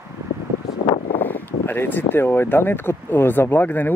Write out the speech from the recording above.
A recite, da li netko za blagdane